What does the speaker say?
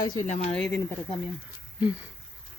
ആവശ്യമില്ല, മഴ പെയ്തിന് ഇത്ര സമയം.